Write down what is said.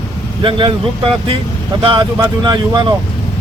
Young Lions group તરફથી તથા આજુબાજુના યુવાનો.